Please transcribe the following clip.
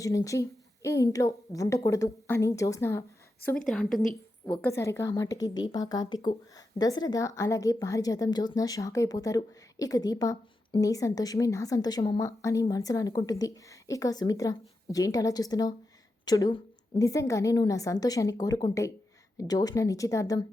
నుంచి ఈ ఇంట్లో ఉండకూడదు అని జ్యోత్స్న సుమిత్ర అంటుంది. ఒక్కసారిగా ఆ మాటకి దీప, కార్తిక్, దశరథ అలాగే పారిజాతం, జ్యోత్స్న షాక్ అయిపోతారు. ఇక దీప, నీ సంతోషమే నా సంతోషమమ్మా అని మనసులో అనుకుంటుంది. ఇక సుమిత్ర, ఏంటి అలా చూస్తున్నావు? చూడు, నిజంగానే నువ్వు నా సంతోషాన్ని కోరుకుంటే జ్యోత్స్న నిశ్చితార్థం.